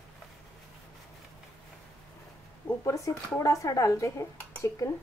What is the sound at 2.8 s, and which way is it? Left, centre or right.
Speech, left.